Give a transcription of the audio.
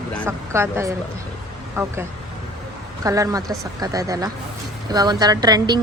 ಸಖತ್ತಾಗಿರುತ್ತೆ. Okay, colour ಮಾತ್ರ ಸಖತ್ತಾಗಿದೆ ಅಲ್ಲ? ಇವಾಗ ಒಂಥರ ಟ್ರೆಂಡಿಂಗ್.